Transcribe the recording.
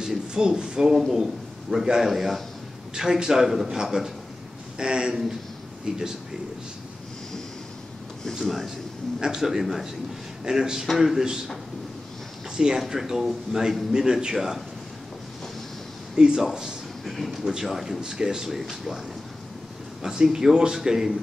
In full formal regalia, takes over the puppet, and he disappears. It's amazing, absolutely amazing. And it's through this theatrical, made miniature ethos, which I can scarcely explain. I think your scheme